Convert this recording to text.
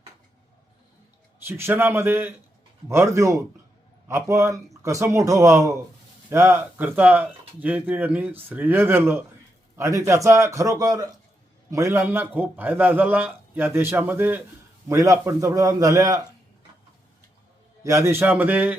शिक्षणामध्ये भर देऊन आपण कसं मोठं व्हावं याकरता जे ते यांनी श्रेय दिलं आणि त्याचा खरोखर महिलांना खूप फायदा झाला. या देशामध्ये महिला पंतप्रधान झाल्या. या देशामध्ये.